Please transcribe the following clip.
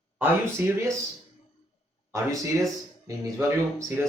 Are you serious? Are you serious? ನೀನು ನಿಜವಾಗ್ಲೂ serious?